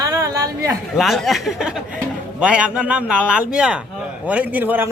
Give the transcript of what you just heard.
লাল মিয়া। লাল ভাই, আপনার নাম লাল মিয়া? অনেকদিন পর।